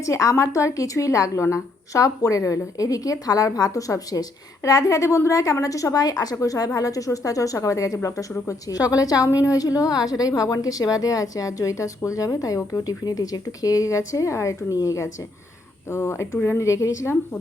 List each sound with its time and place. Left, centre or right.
0.0 s a woman's voice: left
6.4 s a woman's voice: left
13.1 s speech: left
16.6 s speech: left